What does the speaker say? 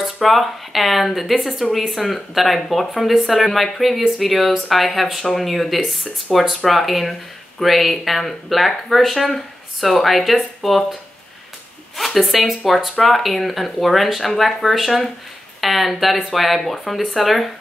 Bra, and this is the reason that I bought from this seller. In my previous videos I have shown you this sports bra in gray and black version, so I just bought the same sports bra in an orange and black version, and that is why I bought from this seller.